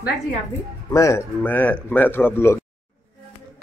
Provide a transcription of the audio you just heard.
बैठ जाइए आप भी। मैं थोड़ा ब्लॉग।